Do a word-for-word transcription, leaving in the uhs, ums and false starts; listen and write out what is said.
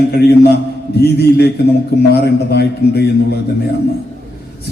കഴിയുന്ന രീതിയിലേക്ക് നമുക്ക് മാറേണ്ടതായിട്ടുണ്ട് എന്നുള്ളത് തന്നെയാണ്.